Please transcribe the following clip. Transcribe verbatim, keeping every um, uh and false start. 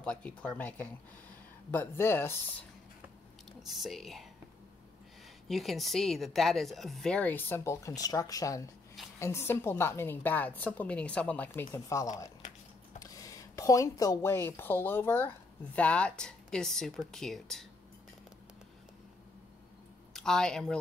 Like people are making. But this, let's see, you can see that that is a very simple construction. And simple not meaning bad, simple meaning someone like me can follow it. Point the Way pullover, that is super cute. I am really